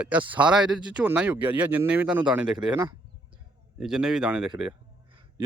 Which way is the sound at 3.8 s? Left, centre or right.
Centre.